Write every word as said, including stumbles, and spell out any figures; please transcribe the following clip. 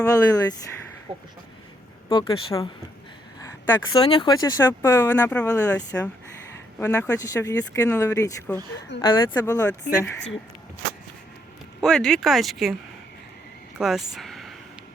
Провалились. Поки що. Поки що. Так, Соня хоче, щоб е, вона провалилася. Вона хоче, щоб її скинули в річку. Але це болотце. Не в цю. Ой, дві качки. Клас.